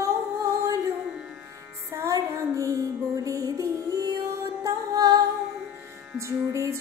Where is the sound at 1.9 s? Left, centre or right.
Right.